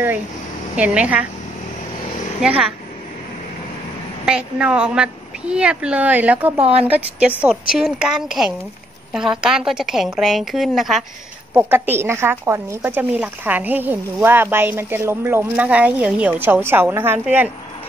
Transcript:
ย เห็นไหมคะ เนี่ยค่ะ แตกหน่อออกมาเพียบเลย แล้วก็บอนก็จะสดชื่นก้านแข็งนะคะ ก้านก็จะแข็งแรงขึ้นนะคะ ปกตินะคะ ก่อนนี้ก็จะมีหลักฐานให้เห็นอยู่ว่าใบมันจะล้มๆนะคะ เหี่ยวๆเฉาๆนะคะเพื่อน